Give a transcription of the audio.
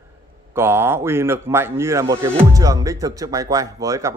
Có uy lực mạnh như là một cái vũ trường đích thực trước máy quay với cặp.